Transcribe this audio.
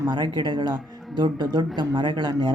ಮರಗಿಡಗಳ ದೊಡ್ಡ ದೊಡ್ಡ ಮರಗಳ.